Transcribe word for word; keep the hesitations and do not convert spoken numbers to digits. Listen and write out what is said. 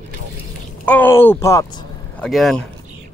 Oh, popped again.